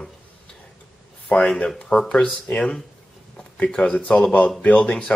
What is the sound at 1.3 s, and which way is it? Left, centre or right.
Speech, left.